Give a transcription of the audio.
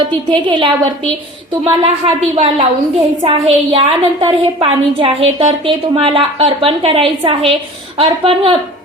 तिथे गेल्यावरती तुम्हाला हा दिवा लावून घ्यायचा आहे. यानंतर हे पाणी जे आहे तर ते तुम्हाला अर्पण करायचं आहे. अर्पण.